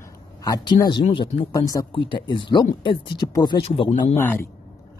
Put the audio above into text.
Hatina zvimwe zvatinokwanisa kuita as long as tichiprofita chikubva kuna Mwari.